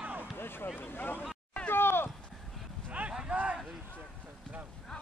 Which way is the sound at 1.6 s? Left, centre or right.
Left.